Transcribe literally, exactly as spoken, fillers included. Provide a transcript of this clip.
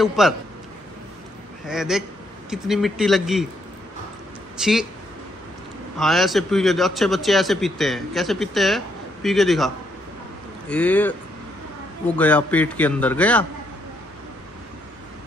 ऊपर है, देख कितनी मिट्टी लगी, छी। हाँ ऐसे पी के, अच्छे बच्चे ऐसे पीते हैं। कैसे पीते हैं, पी के दिखा। ये वो गया पेट के अंदर गया।